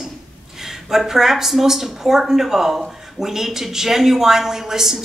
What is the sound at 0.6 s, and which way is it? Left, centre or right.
Speech, centre.